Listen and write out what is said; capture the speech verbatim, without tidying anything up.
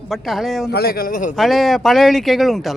But ಹಳೆಯ ಒಂದು ಹಳೆ ಕಾಲದ, ಹೌದು. ಹಳೆಯ ಪಳೆಯುಳಿಕೆಗಳು ಉಂಟಲ್ಲ.